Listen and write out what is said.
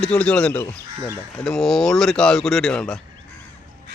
അടിച്ച് പൊളിച്ച് കളഞ്ഞിട്ടുണ്ടാവും. ഇതുണ്ട, അതിന്റെ മുകളിലൊരു കാവിക്കൊടി കെട്ടിയാണണ്ട.